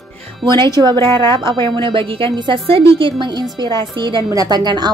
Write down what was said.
Munai coba berharap apa yang Munai bagikan bisa sedikit menginspirasi dan mendatangkan.